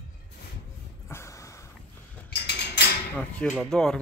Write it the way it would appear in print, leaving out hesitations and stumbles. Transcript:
Aqui ela dorme.